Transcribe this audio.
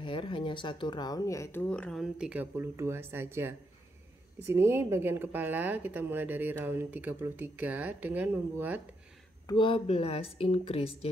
Leher hanya satu round, yaitu round 32 saja. Di sini bagian kepala kita mulai dari round 33 dengan membuat 12 increase.